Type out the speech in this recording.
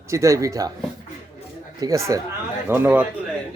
চিতাই পিঠা। ঠিক আছে, ধন্যবাদ।